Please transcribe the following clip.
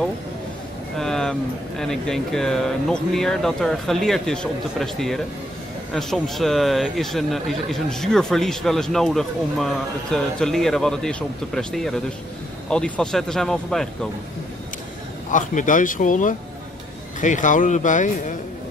En ik denk nog meer dat er geleerd is om te presteren. En soms is een zuur verlies wel eens nodig om te leren wat het is om te presteren. Dus al die facetten zijn wel voorbij gekomen. 8 medailles gewonnen, geen gouden erbij.